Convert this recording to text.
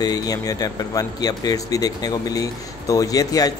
EMUI 10.1 की updates भी देखने को मिली। तो ये थी आज।